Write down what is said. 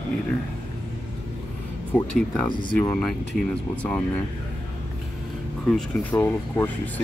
Meter. 14,019 is what's on there. Cruise control, of course, you see.